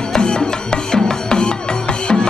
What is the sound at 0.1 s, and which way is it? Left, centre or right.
Music, left.